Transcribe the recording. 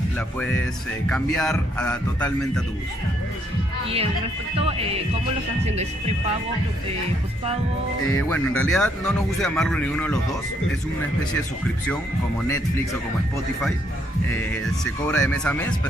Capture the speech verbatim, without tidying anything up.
La puedes eh, cambiar a, totalmente a tu gusto. Y en respecto, eh, ¿cómo lo estás haciendo? ¿Es prepago, eh, pospago? Eh, bueno, en realidad no nos gusta llamarlo ninguno de los dos. Es una especie de suscripción como Netflix o como Spotify. Eh, se cobra de mes a mes, pero